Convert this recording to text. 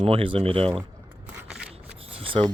Ноги заміряли. Це все.